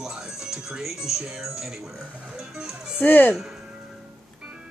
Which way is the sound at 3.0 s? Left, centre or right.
Left.